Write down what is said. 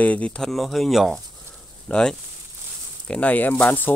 Thì thân nó hơi nhỏ. Đấy. Cái này em bán số.